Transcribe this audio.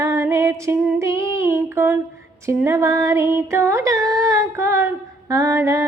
నేర్చింది coal, చిన్నవారి తోట coal ఆడ.